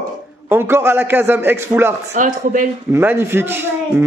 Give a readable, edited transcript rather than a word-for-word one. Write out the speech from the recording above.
Encore Alakazam ex full art. Oh, trop belle. Magnifique.